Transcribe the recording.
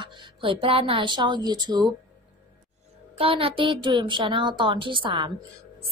เผยแพร่ในช่อง YouTube ก้อยนัตตี้ดรีม Channel ตอนที่ 3